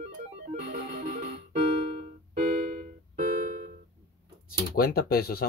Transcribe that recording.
50 pesos.